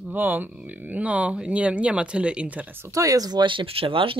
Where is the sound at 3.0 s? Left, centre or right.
Right.